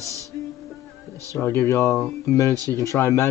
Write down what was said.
So I'll give y'all a minute so you can try and match.